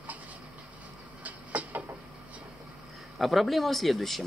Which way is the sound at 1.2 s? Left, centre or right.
Right.